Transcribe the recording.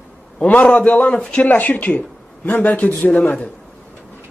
Ömər radiyallahu anh fikirləşir ki, mən bəlkə düz eləmədim.